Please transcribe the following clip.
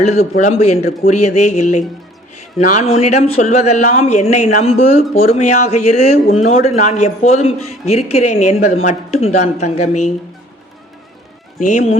அழுது புலம்பு என்று கூறியதே இல்லை. நான் உன்னிடம் சொல்வதெல்லாம் என்னை நம்பு, பொறுமையாக இரு, உன்னோடு நான் எப்போதும் இருக்கிறேன் என்பது மட்டும்தான் தங்கமே. நீ.